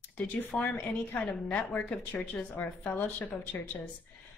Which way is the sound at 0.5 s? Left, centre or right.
Centre.